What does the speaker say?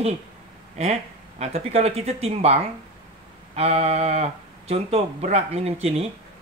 Tapi kalau kita timbang, contoh berat ni macam ni.